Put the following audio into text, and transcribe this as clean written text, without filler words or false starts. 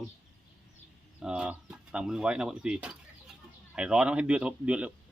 ตั้งมันไว้นะครับ FC ให้ร้อนนะให้เดือดครับเดือดแล้ว